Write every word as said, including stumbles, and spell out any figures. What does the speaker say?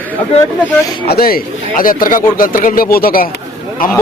അതെ, അത് എത്രക്കാ കൊടുക്കുക? എത്രക്കുണ്ട് പോത്തൊക്കെ? അമ്പത്.